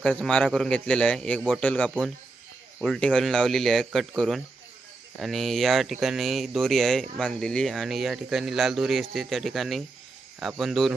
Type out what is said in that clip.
मारा करून घेतलेला आहे. एक बॉटल कापून उलटी घालून लावलेली आहे कट करून. आणि या ठिकाणी दोरी आहे बांधलेली आणि या ठिकाणी लाल दोरी असते, त्या ठिकाणी आपण दोन.